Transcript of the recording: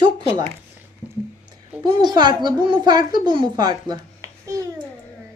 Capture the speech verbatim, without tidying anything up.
Çok kolay. Bu mu farklı, bu mu farklı, bu mu farklı? Bilmiyorum.